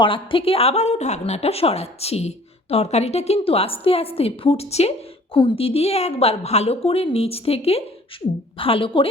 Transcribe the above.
কড়ার থেকে আবারও ঢাকনাটা সরাচ্ছি। তরকারিটা কিন্তু আস্তে আস্তে ফুটছে। খুন্তি দিয়ে একবার ভালো করে নিচ থেকে ভালো করে।